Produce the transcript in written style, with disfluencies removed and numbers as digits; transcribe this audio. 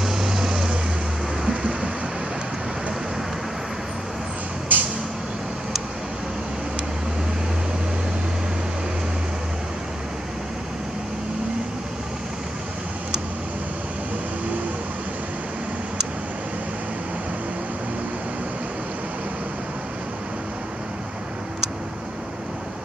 (no speech)